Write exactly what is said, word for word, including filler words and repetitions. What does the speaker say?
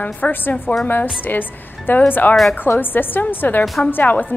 Um, first and foremost is those are a closed system, so they're pumped out with